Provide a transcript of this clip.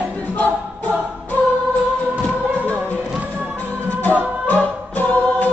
No.